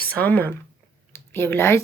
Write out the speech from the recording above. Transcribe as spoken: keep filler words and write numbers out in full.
Саме являється.